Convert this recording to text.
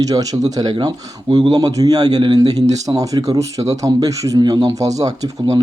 İyice açıldı Telegram. Uygulama dünya genelinde Hindistan, Afrika, Rusya'da tam 500 milyondan fazla aktif kullanıcı.